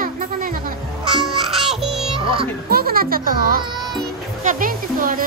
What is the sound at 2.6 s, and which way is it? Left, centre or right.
A child's voice, right.